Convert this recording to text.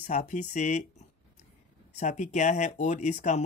साफी क्या है और इसका।